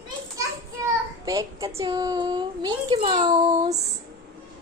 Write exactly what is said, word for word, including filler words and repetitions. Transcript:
Pikachu, Mickey Mouse.